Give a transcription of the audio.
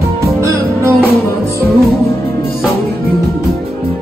I know the truth, so do you.